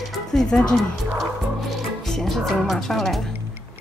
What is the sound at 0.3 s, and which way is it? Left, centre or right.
Speech, centre.